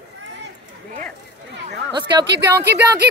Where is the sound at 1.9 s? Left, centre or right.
Centre.